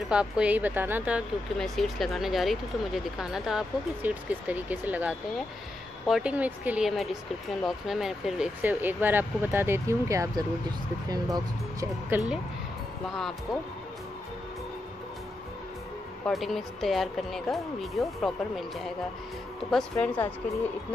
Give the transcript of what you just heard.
सिर्फ आपको यही बताना था, क्योंकि मैं सीड्स लगाने जा रही थी तो मुझे दिखाना था आपको कि सीड्स किस तरीके से लगाते हैं। पॉटिंग मिक्स के लिए मैं डिस्क्रिप्शन बॉक्स में मैं फिर एक से एक बार आपको बता देती हूँ कि आप ज़रूर description box check कर लें, वहाँ आपको पॉटिंग मिक्स तैयार करने का वीडियो प्रॉपर मिल जाएगा। तो बस फ्रेंड्स आज के लिए इतना।